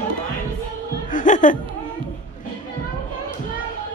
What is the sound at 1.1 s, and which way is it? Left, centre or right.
Speech, left.